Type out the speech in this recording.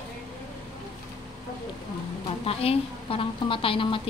Patae. Parang tumatay ng mati.